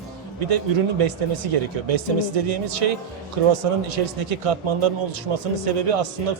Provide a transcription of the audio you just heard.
Bir de ürünün beslemesi gerekiyor. Beslemesi dediğimiz şey kruvasanın içerisindeki katmanların oluşmasının sebebi aslında.